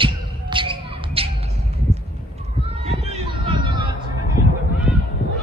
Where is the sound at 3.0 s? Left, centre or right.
Centre.